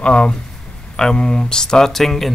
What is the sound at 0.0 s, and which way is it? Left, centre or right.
Speech, left.